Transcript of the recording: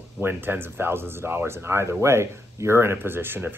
Win tens of thousands of dollars. And either way, you're in a position, if